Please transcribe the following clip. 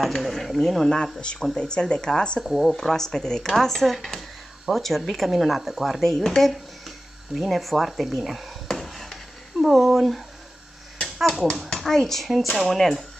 Dragile mele, minunată și cu un tăițel de casă, cu ouă proaspete de casă, o ciorbică minunată cu ardei iute, vine foarte bine. Bun. Acum, aici, în ceaunel,